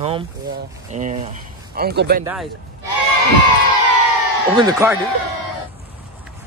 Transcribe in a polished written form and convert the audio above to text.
Home. Yeah. And Uncle Ben dies. Open the car, dude.